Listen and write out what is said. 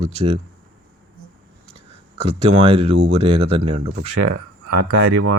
കുറിച്ച് കൃത്യമായൊരു രൂപരേഖ തന്നെയുണ്ട്. പക്ഷേ ആ കാര്യമാണ്.